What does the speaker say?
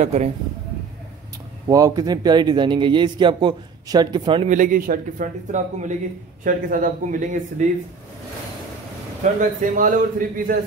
करें, वाह कितनी प्यारी डिजाइनिंग है ये। इसकी आपको शर्ट की फ्रंट मिलेगी, शर्ट की फ्रंट इस तरह आपको मिलेगी। शर्ट के साथ आपको मिलेंगे sleeves, front back same all over 3 piece है।